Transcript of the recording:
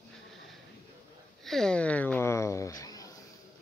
ايوا.